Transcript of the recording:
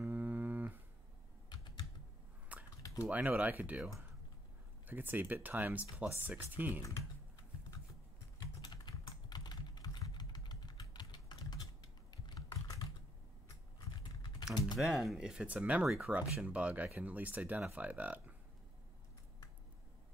Ooh, I know what I could do. I could say bit times plus 16. And then if it's a memory corruption bug, I can at least identify that.